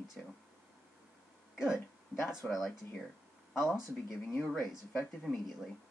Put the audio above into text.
To. Good. That's what I like to hear. I'll also be giving you a raise, effective immediately.